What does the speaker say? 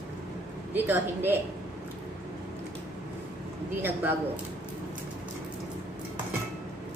Dito, hindi. Hindi nagbago.